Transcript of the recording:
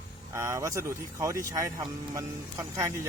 วัสดุที่เขาที่ใช้ทำมันค่อนข้างที่จะ